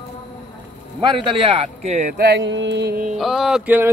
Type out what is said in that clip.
Mari kita lihat. Oke, teng. Oke.